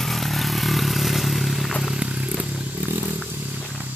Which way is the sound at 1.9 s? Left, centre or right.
Right.